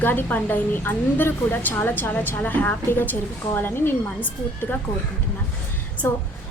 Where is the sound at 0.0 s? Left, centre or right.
Left.